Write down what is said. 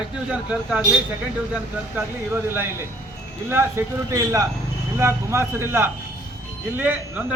First division clerk ಆಗಲಿ, second division clerk ಆಗಲಿ ಇರೋದಿಲ್ಲ ಇಲ್ಲಿ. ಇಲ್ಲ ಸೆಕ್ಯೂರಿಟಿ ಇಲ್ಲ, ಇಲ್ಲ ಗುಮಾಸ್ತರಿಲ್ಲ ಇಲ್ಲಿ. ನೋಂದಣಿ.